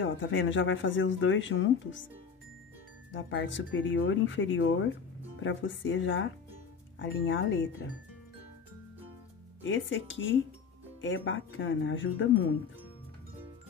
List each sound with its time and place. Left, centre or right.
0.0 s speech: left
3.1 s speech: left
9.6 s speech: left